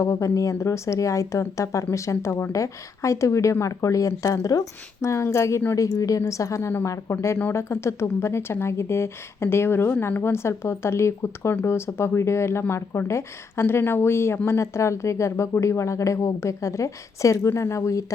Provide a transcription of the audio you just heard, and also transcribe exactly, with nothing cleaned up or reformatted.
ತಗೊಬನ್ನಿ ಅಂದರು. ಸರಿ ಆಯಿತು ಅಂತ ಪರ್ಮಿಷನ್ ತೊಗೊಂಡೆ. ಆಯಿತು, ವೀಡಿಯೋ ಮಾಡ್ಕೊಳ್ಳಿ ಅಂತ ಅಂದರು. ಹಂಗಾಗಿ ನೋಡಿ, ವೀಡಿಯೋನೂ ಸಹ ನಾನು ಮಾಡಿಕೊಂಡೆ. ನೋಡೋಕ್ಕಂತೂ ತುಂಬಾ ಚೆನ್ನಾಗಿದೆ ದೇವರು. ನನಗೊಂದು ಸ್ವಲ್ಪ ಹೊತ್ತಲ್ಲಿ ಕೂತ್ಕೊಂಡು ಸ್ವಲ್ಪ ವೀಡಿಯೋ ಎಲ್ಲ ಮಾಡಿಕೊಂಡೆ. ಅಂದರೆ ನಾವು ಈ ಅಮ್ಮನ ಹತ್ರ ಅಲ್ಲದೆ ಗರ್ಭಗುಡಿ ಒಳಗಡೆ ಹೋಗಬೇಕಾದ್ರೆ ಸೆರಗುನ ನಾವು ಈ.